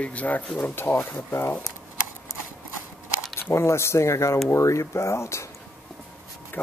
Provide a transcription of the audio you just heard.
Exactly what I'm talking about. It's one less thing I got to worry about.